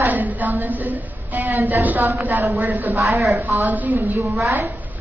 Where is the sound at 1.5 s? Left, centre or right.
Right.